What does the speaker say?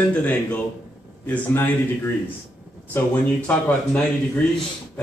Angle is 90 degrees. So when you talk about 90 degrees,